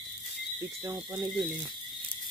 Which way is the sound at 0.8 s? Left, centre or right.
Centre.